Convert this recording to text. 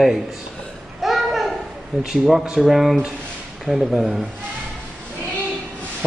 Legs. And she walks around kind of a